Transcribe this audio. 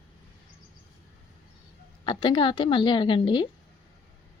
అర్థం కాకపోతే మళ్ళీ అడగండి.